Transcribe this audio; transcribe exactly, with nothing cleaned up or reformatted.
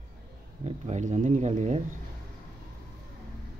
भाइले झन्डै निकाल्यो यार।